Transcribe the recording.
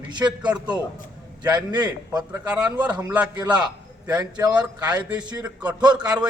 निषेध करतो. ज्यांनी पत्रकारांवर हमला केला त्यांच्यावर कायदेशीर कठोर कारवाई.